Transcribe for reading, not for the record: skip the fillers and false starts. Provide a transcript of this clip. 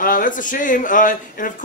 That's a shame. And of